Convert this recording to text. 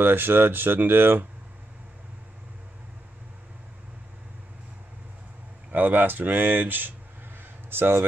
What I shouldn't do. Alabaster Mage. Salivate.